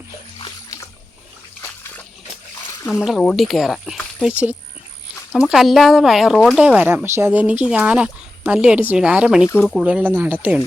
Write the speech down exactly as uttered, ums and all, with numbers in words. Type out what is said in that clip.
നമ്മുടെ റോഡിൽ കയറാൻ. അപ്പോൾ ഇച്ചിരി നമുക്കല്ലാതെ റോഡേ വരാം. പക്ഷേ അതെനിക്ക് ഞാൻ നല്ലൊരു സ്പീഡ് അരമണിക്കൂർ കൂടുതലുള്ള നടത്തമുണ്ട്.